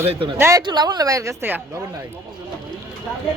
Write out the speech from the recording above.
না, একটু লবণ লে ভাইয়ের কাছ থেকে। লবণ নাই।